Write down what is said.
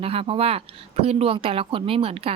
นะคะ เพราะว่าพื้นดวงแต่ละคนไม่เหมือนกัน